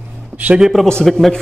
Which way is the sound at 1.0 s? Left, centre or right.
Centre.